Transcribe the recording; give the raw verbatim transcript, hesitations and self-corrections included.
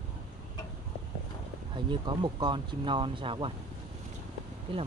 Hình như có một con chim non sao các bạn. Thế là.